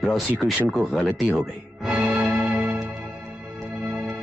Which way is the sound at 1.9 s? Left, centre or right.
Right.